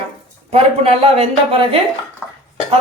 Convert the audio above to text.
பருப்பு நல்லா வெந்த பிறகு.